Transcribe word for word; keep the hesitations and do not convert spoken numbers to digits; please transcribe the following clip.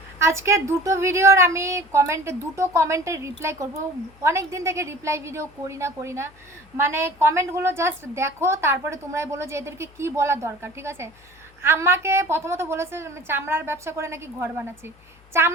আজকে দুটো ভিডিওর আমি কমেন্ট, দুটো কমেন্টের রিপ্লাই করব। অনেক দিন থেকে রিপ্লাই ভিডিও করি না করি না মানে কমেন্টগুলো জাস্ট দেখো, তারপরে তোমরাই বলো যে এদেরকে কি বলা দরকার, ঠিক আছে? আমাকে প্রথমত বলেছে চামড়ার ব্যবসা করে নাকি ঘর বানাচ্ছি। চামড়া।